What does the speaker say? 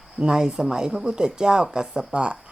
ในสมัยพระพุทธเจ้ากัสสปะ